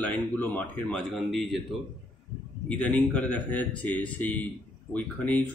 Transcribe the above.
লাইনগুলো মাঠের মাঝখান দিয়ে যেত। ইদানিংকালে দেখা যাচ্ছে সেই ওইখানেই।